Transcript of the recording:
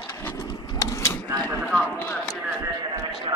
Näin tässä saapuu myöskin neljännelle.